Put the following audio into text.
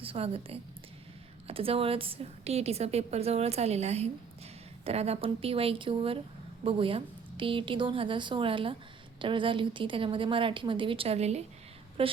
स्वागत आहे. आता जवळच TETचा पेपर जवळच आलेला आहे, तर आता आपण PYQवर बघूया. TET 2016ला त्यावेळेस झाली होती, त्याच्यामध्ये मराठीमध्ये विचारलेले प्रश्न.